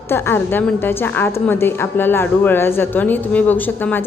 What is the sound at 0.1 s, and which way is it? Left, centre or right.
A woman's voice, centre.